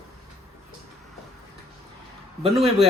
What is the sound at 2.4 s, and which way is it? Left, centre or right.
Speech, centre.